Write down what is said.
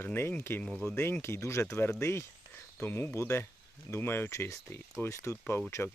Гарненький, молоденький, дуже твердий, тому буде, думаю, чистий. Ось тут паучок.